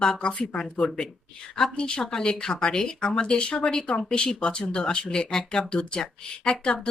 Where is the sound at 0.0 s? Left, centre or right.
Left.